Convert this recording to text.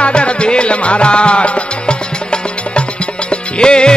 नागर बेल म्हारा। ए।